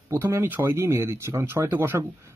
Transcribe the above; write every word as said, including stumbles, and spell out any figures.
প্রথমে আমি ছয় দিয়ে মেরে দিচ্ছি, কারণ ছয় তো গসাগু।